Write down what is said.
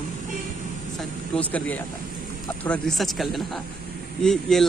शायद क्लोज कर दिया जाता है। आप थोड़ा रिसर्च कर लेना। हाँ, ये।